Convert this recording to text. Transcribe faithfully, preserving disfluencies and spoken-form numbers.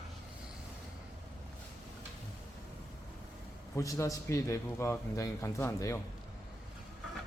보시다시피 내부가 굉장히 간단한데요.